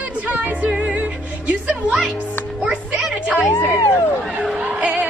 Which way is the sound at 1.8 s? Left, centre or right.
Centre.